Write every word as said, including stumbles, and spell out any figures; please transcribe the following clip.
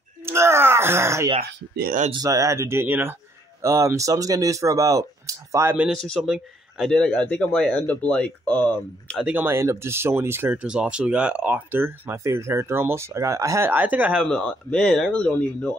Ah, yeah, yeah. I just I had to do it, you know. Um, so I'm just gonna do this for about five minutes or something. I did. I think I might end up like, um, I think I might end up just showing these characters off. So we got Octor, my favorite character almost. I got, I had, I think I have him. Man, I really don't even know.